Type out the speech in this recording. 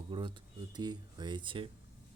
অগ্রগতি হয়েছে।